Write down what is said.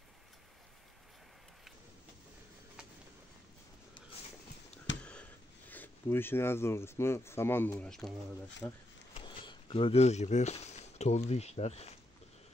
Bu işin en zor kısmı samanla uğraşmak arkadaşlar. Gördüğünüz gibi tozlu işler.